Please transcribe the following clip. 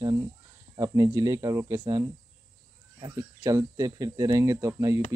अपने ज़िले का लोकेशन। आप चलते फिरते रहेंगे तो अपना यूपी।